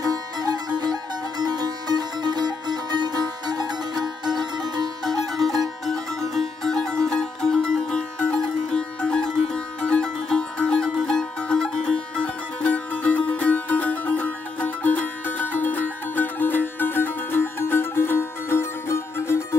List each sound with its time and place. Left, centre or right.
0.0 s music: right
5.9 s music: centre; by 19.4 s left